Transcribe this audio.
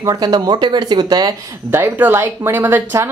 ಮಾಡ್ಕೊಂಡು ಮೋಟಿವೇಟ್ ಸಿಗುತ್ತೆ. ದಯವಿಟ್ಟು ಲೈಕ್ ಮಾಡಿ ಮತ್ತೆ ಚಾನಲ್.